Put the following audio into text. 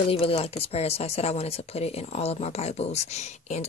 Really, really like this prayer, so I said I wanted to put it in all of my Bibles and